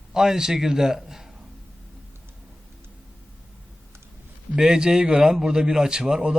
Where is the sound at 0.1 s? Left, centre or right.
Centre.